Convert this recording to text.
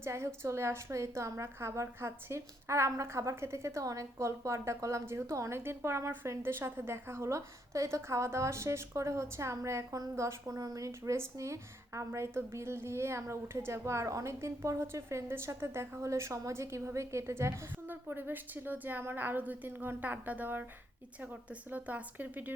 যাই হোক, চলে আসলো। এই তো আমরা খাবার খাচ্ছি, আর আমরা খাবার খেতে খেতে অনেক গল্প আড্ডা করলাম, যেহেতু অনেকদিন পর আমার ফ্রেন্ডদের সাথে দেখা হলো। তো এই তো খাওয়া দাওয়া শেষ করে হচ্ছে আমরা এখন 10-15 মিনিট রেস্ট নিয়ে আমরা এই তো বিল দিয়ে আমরা উঠে যাব। আর অনেক দিন পর হচ্ছে ফ্রেন্ডদের সাথে দেখা হলে সময় যে কীভাবে কেটে যায়, সুন্দর পরিবেশ ছিল যে আমার আরও 2-3 ঘন্টা আড্ডা দেওয়ার ইচ্ছা করতেছিল। তো আজকের ভিডিও।